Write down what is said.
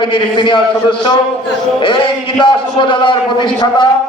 কমিটির সিনিয়র সদস্য, এই তিতাস উপজেলার প্রতিষ্ঠাতা।